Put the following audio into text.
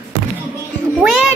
Where